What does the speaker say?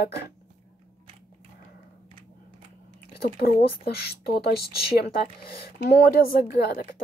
Это просто что-то с чем-то. Море загадок.